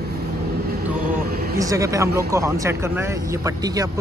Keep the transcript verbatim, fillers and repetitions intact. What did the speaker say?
तो इस जगह पे हम लोग को हॉर्न सेट करना है। ये पट्टी की आपको।